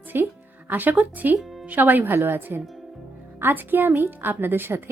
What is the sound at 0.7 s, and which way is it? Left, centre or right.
Speech, right.